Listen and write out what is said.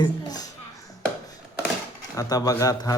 आता बघा.